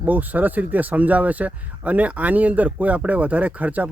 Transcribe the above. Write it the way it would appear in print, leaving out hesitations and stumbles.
બહુ સરસ રીતે સમજાવે છે અને આની અંદર કોઈ આપણે વધારે ખર્ચા.